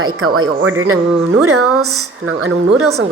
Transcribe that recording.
Ikaw ay order ng noodles, ng anong noodles ang